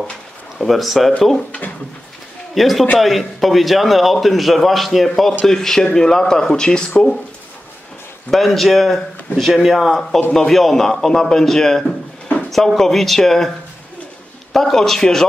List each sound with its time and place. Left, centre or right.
0.6 s a man's voice: centre
2.5 s a man's voice: centre
8.3 s a man's voice: centre
14.5 s a man's voice: centre